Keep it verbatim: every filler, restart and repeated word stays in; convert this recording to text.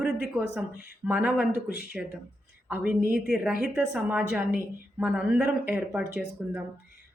అభివృద్ధి కోసం మన వంతు కృషి చేద్దాం. అవినీతి రహిత సమాజాన్ని మనందరం ఏర్పాటు చేసుకుందాం.